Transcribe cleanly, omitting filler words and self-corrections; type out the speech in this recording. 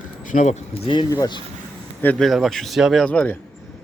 Şuna bak. Zehir gibi aç. Evet beyler, bak şu siyah beyaz var ya.